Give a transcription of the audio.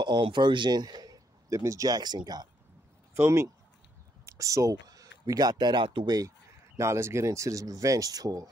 version that Miss Jackson got. Feel me? So we got that out the way. Now let's get into this revenge tour.